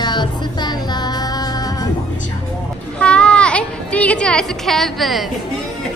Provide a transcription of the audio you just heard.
要吃饭啦！嗨，哎，第一个进来是 Kevin。